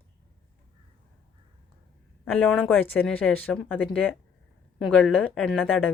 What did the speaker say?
നല്ലോണം കുഴച്ചതിന് ശേഷം അതിൻ്റെ മുകളിൽ എണ്ണ തടവി.